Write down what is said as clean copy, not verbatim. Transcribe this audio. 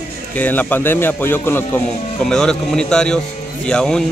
Que en la pandemia apoyó con los comedores comunitarios y aún.